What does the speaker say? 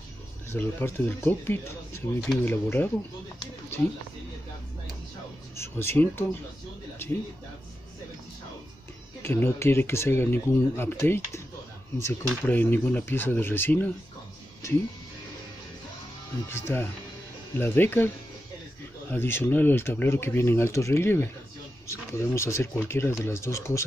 Desde la parte del cockpit se ve bien elaborado, ¿sí? Su asiento, ¿sí? Que no quiere que se haga ningún update, ni se compre ninguna pieza de resina, ¿sí? Aquí está la decal adicional al tablero que viene en alto relieve. O sea, podemos hacer cualquiera de las dos cosas.